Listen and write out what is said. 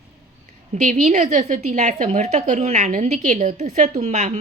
देवीनं जसं तिला समर्थ करून आनंदी केलं, तसं तुम्हा.